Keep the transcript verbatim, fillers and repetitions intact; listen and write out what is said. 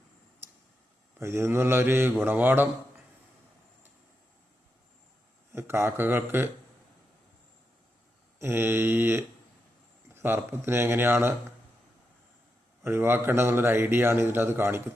അപ്പം ഇതിൽ നിന്നുള്ളൊരു ഗുണപാഠം, കാക്കകൾക്ക് ഈ സർപ്പത്തിനെ എങ്ങനെയാണ് ഒഴിവാക്കേണ്ടതെന്നുള്ളൊരു ഐഡിയ ആണ് ഇതിനകത്ത് കാണിക്കുന്നത്.